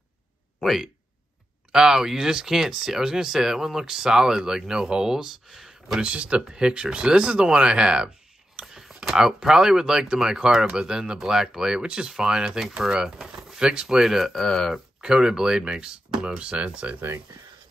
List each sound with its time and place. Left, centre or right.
0.6 s speech: centre
5.9 s speech: right
8.5 s speech: centre
14.3 s speech: centre
15.0 s speech: centre